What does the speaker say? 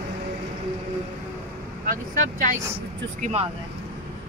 बाकी सब चाय की चुस्की मार रहे हैं।